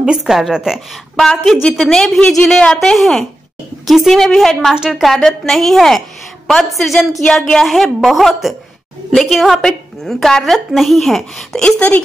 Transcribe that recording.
कार्यरत है। बाकी जितने भी जिले आते हैं किसी में भी हेडमास्टर कार्यरत नहीं है। पद सृजन किया गया है बहुत, लेकिन वहां पे कार्यरत नहीं है। तो इस तरीके।